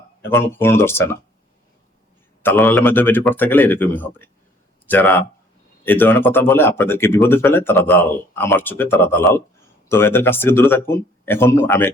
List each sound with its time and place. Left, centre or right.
0.2 s speech: centre
2.4 s speech: centre